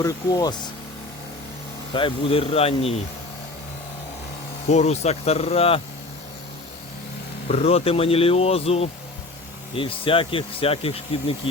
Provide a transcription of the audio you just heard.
Абрикос. Хай буде ранній. Хорус Актара проти моніліозу і всяких шкідників.